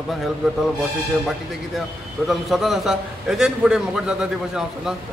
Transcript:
सदांच हेल्प करतलो, बसीचें बाकीचें कितें करतलो सदांच आसा. हेजेन फुडें म्हाका जाता ते भशेन हांव सदांच.